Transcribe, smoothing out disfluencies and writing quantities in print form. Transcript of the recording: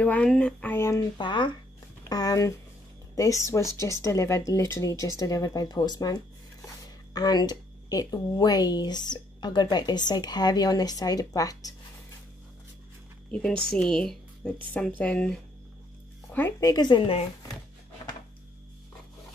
Everyone, I am back. This was just delivered, literally just delivered by the postman, and it weighs a good bit. It's like heavy on this side, but you can see that something quite big is in there.